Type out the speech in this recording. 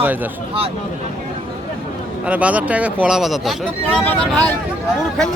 দর্শক। আরে বাজারটা একবার পড়া বাজার দর্শক। ভাই।